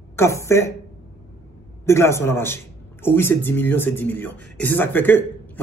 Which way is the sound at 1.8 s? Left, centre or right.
Centre.